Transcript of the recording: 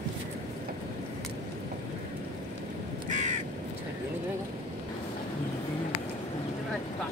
(no speech)